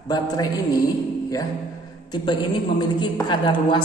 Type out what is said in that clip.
Baterai ini ya, tipe ini memiliki kadar luas.